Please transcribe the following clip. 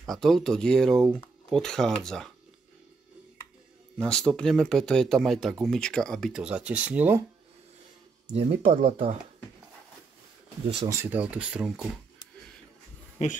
A touto dierou odchádza. Nastopneme, preto je tam aj tá gumička, aby to zatesnilo. Kde mi padla tá... Kde som si dal tú strunku? Už.